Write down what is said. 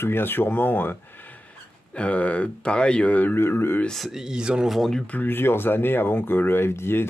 Souvient sûrement. Pareil, ils en ont vendu plusieurs années avant que le FDA.